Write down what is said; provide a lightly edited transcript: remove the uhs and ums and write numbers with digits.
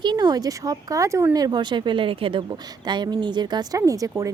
কি নয় যে সব কাজ অন্যের ভরসায় ফেলে রেখে দেবো, তাই আমি নিজের কাজটা নিজে করে।